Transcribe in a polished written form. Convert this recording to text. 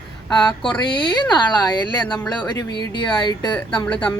കുറേ നാളായല്ലേ നമ്മൾ ഒരു വീഡിയോ ആയിട്ട് നമ്മൾ തമ്മിൽ.